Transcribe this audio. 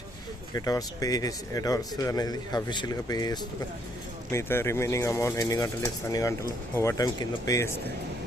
8 hours pay చేసి, 8 hours అనేది అఫీషియల్గా పే చేస్తూ, మిగతా రిమైనింగ్ అమౌంట్ ఎన్ని గంటలు చేస్తే అన్ని గంటలు ఓవర్ టైం కింద పే చేస్తే.